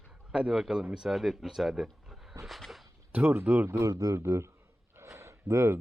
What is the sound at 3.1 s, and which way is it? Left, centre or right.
Speech, right.